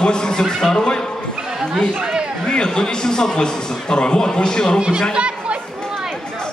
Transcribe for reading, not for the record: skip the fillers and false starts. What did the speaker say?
782. Нет, ну не 782. Вот, мужчина руку тянет.